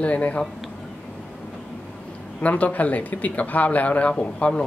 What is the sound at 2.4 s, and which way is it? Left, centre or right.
Speech, left.